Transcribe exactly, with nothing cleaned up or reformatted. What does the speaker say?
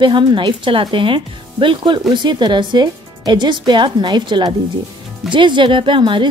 पे हम नाइफ चलाते हैं बिल्कुल उसी तरह से एजेस पे आप नाइफ चला दीजिए। जिस जगह पे हमारी।